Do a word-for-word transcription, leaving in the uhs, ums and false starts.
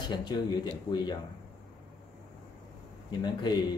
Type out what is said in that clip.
钱就有点不一样，你们可以。